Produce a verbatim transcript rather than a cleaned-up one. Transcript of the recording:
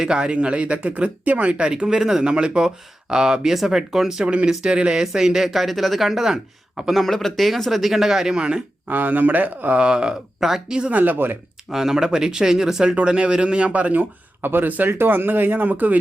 കാര്യങ്ങൾ ഇതൊക്കെ കൃത്യമായിട്ടായിരിക്കും വരുന്നത്. നമ്മളിപ്പോൾ B S F head constable ministerial A S ഐന്റെ കാര്യത്തിൽ അത് കണ്ടതാണ്. അപ്പോൾ നമ്മൾ പ്രത്യേകം ശ്രദ്ധിക്കേണ്ട കാര്യമാണ് ആ, നമ്മുടെ പ്രാക്ടീസ് നല്ല പോലെ. ആ, നമ്മുടെ പരീക്ഷ കഴിഞ്ഞ് റിസൾട്ട് ഉടനെ വരുമെന്ന് ഞാൻ പറഞ്ഞു. അപ്പോൾ റിസൾട്ട് വന്നു കഴിഞ്ഞാൽ നമുക്ക്.